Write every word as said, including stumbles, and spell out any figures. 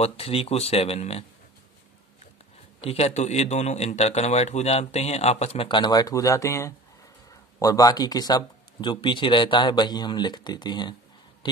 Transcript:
और थ्री को सेवन में, ठीक है। तो ये दोनों इंटर कन्वर्ट हो जाते हैं, आपस में कन्वर्ट हो जाते हैं और बाकी के सब जो पीछे रहता है वही हम लिख देते हैं।